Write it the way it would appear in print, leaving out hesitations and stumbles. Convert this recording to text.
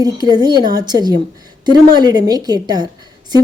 இருக்கிறது என ஆச்சரியம். திருமாலிடமே கேட்டார்.